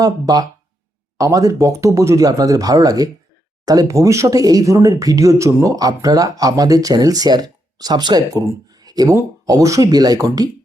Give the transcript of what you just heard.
বা আমাদের বক্তব্য যদি আপনাদের ভালো লাগে, তাহলে ভবিষ্যতে এই ধরনের ভিডিওর জন্য আপনারা আমাদের channel share, subscribe করুন এবং অবশ্যই বেল আইকনটি।